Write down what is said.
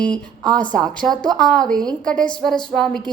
ఆ సాక్షాత్తు ఆ వెంకటేశ్వర స్వామికి.